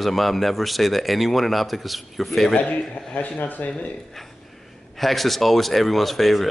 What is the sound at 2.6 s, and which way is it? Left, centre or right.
A man's voice, left.